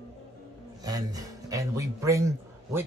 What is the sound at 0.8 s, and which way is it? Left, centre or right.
A man's voice, centre.